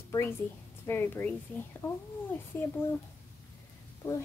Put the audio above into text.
Breezy. It's very breezy. Oh, I see a blue.